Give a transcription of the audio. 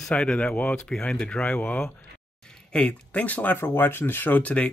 Side of that wall, it's behind the drywall. Hey, thanks a lot for watching the show today.